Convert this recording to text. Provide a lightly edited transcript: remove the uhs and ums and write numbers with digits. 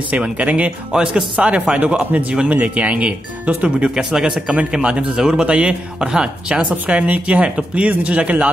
Seven करेंगे और इसके सारे फायदों को अपने जीवन में लेके आएंगे। दोस्तों, वीडियो कैसा लगा इसे कमेंट के माध्यम से जरूर बताइए और हाँ, चैनल सब्सक्राइब नहीं किया है तो प्लीज नीचे जाकर लाल